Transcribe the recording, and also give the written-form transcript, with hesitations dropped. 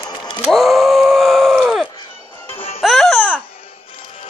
Ah!